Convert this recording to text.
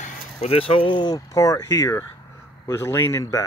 Well, this whole part here was leaning back.